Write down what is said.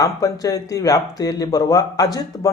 ಗ್ರಾಮ ಪಂಚಾಯಿತಿ ವ್ಯಾಪ್ತಿಯಲ್ಲಿ ಬರುವ ಅಜಿತ್.